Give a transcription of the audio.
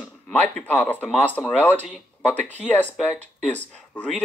Might be part of the master morality, but the key aspect is.